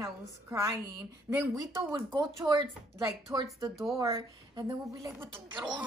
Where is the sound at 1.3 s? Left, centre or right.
Centre.